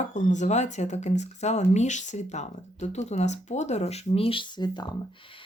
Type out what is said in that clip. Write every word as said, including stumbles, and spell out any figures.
Оракул називається, я так і не сказала, "Між світами". Тобто тут у нас подорож між світами.